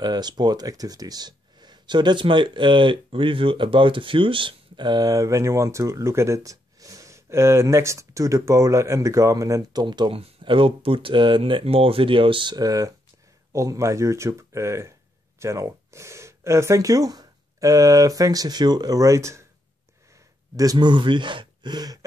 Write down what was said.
sport activities. So that's my review about the Vuze. When you want to look at it next to the Polar and the Garmin and the TomTom. I will put more videos on my YouTube channel. Thank you. Thanks if you rate this movie.